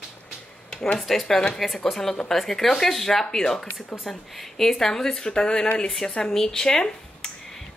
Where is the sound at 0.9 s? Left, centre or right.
Centre.